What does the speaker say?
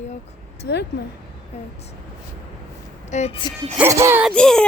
Yok. Twerk mü? Evet. Evet. Hadi.